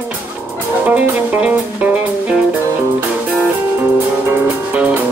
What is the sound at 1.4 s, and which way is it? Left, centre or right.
Music, centre.